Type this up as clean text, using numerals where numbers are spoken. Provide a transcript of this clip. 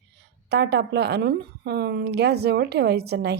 ताट आपलं आणून गॅसजवळ ठेवायचं नाही.